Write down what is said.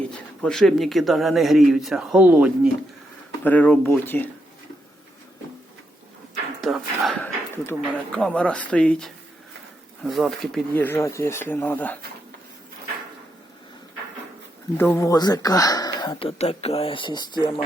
Подшипники навіть не гріються, холодні при роботі. Так, тут у мене камера стоїть. Задки під'їжджати, якщо треба. До возика. Это такая система.